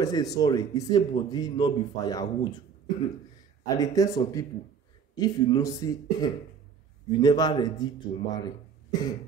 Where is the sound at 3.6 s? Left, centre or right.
Centre.